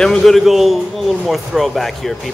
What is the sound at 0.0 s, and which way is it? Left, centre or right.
Speech, centre.